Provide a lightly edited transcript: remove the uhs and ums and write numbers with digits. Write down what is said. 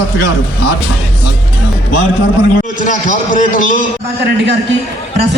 గారు వారి తరపున వచ్చిన కార్పొరేటర్లు ప్రభాకర్ రెడ్డి గారికి.